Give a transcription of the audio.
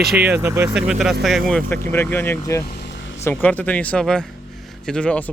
Się jest, no bo jesteśmy teraz, tak jak mówię, w takim regionie, gdzie są korty tenisowe, gdzie dużo osób.